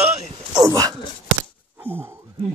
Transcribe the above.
Опа.